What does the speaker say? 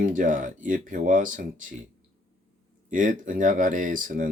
그림자 예표와 성취. 옛 언약 아래에서는.